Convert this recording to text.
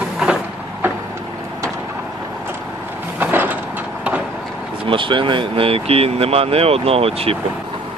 З машини, на якій нема ні одного чіпу.